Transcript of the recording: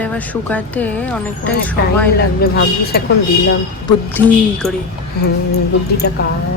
এবার শুকাতে অনেকটাই সময় লাগবে, ভাগ্যিস এখন দিলাম। বুদ্ধি করে। বুদ্ধিটা।